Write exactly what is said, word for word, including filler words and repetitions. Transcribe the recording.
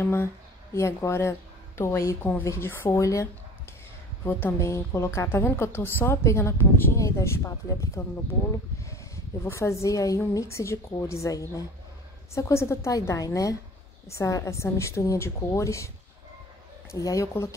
E agora tô aí com o verde folha. Vou também colocar, tá vendo que eu tô só pegando a pontinha aí da espátula e aplicando no bolo? Eu vou fazer aí um mix de cores aí, né? Essa coisa do tie-dye, né? Essa, essa misturinha de cores. E aí eu coloquei